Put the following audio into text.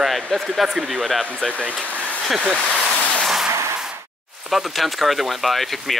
Ride. That's gonna be what happens, I think. About the 10th car that went by picked me